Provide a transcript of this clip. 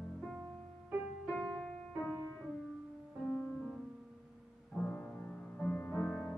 (no speech)